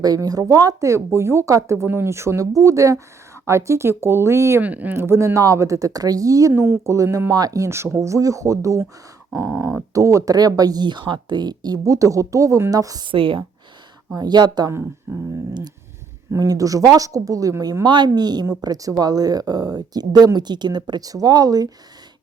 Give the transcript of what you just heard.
Емігрувати, бо йокати воно нічого не буде. А тільки коли ви ненавидите країну, коли нема іншого виходу, то треба їхати і бути готовим на все. Мені дуже важко було, і моїй мамі, і ми працювали, де ми тільки не працювали.